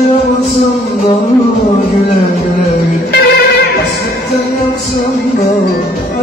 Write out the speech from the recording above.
Yansam da güle güle git. Hasretten yansam da.